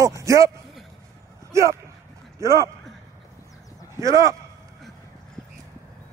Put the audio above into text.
Yep. Yep. Get up. Get up.